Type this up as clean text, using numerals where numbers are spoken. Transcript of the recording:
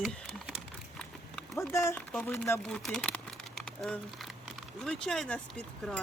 Вода повинна бути звичайна з-під крану.